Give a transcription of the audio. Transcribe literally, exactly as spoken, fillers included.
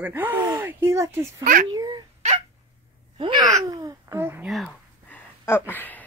Oh, he left his phone here? Oh, no. Oh.